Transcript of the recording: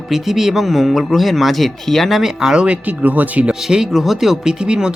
পৃথিবী এবং মঙ্গল গ্রহের মাঝে থিয়া নামে আরও একটি গ্রহ ছিল। সেই গ্রহতেও পৃথিবীর মতো